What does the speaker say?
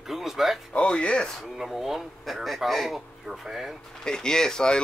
Google is back. Oh, yes. Google number one, Eric Powell, if you're a fan. Yes, I